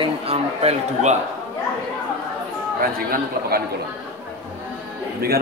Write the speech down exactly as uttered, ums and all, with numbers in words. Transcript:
Ampel dua, Kranjingan Klepekan Kulon. Demikian.